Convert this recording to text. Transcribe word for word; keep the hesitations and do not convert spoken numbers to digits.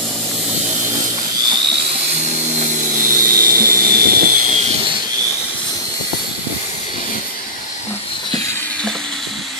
(no speech)